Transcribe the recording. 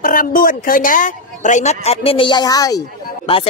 9 ឃើញណាប្រិមិត្ត admin និយាយហើយ។ បើ